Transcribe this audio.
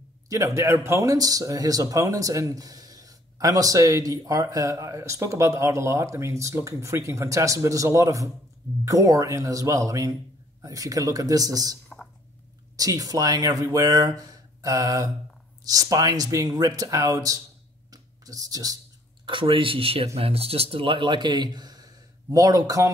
You know, their opponents, his opponents, and I must say the art, I spoke about the art a lot. I mean, it's looking freaking fantastic, but there's a lot of gore in as well. I mean, if you can look at this, there's teeth flying everywhere, spines being ripped out. It's just crazy shit, man. It's just like a Mortal Kombat.